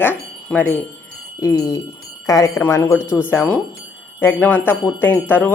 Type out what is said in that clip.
మరి ఈ కార్యక్రమాన్ని కూడా చూసాము. యజ్ఞం అంతా పూర్తయిన తరువాత.